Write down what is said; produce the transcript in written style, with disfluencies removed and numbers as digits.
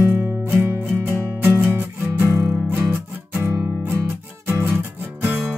(no speech)